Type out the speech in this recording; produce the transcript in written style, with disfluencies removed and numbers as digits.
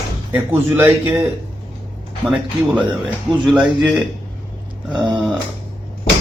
21 জুলাইকে মানে কি বলা যাবে, 21 জুলাই যে।